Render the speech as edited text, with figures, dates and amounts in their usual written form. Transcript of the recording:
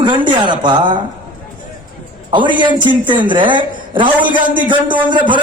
ಗಂಡು ಯಾರಪ್ಪ? ಅವ್ರಿಗೇನ್ ಚಿಂತೆ ಅಂದ್ರೆ ರಾಹುಲ್ ಗಾಂಧಿ ಗಂಡು ಅಂದ್ರೆ.